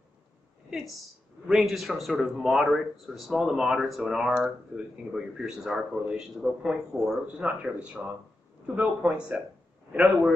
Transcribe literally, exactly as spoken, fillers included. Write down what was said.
It ranges from sort of moderate, sort of small to moderate, so an R, so think about your Pearson's R correlations, about zero point four, which is not terribly strong, to about zero point seven. In other words,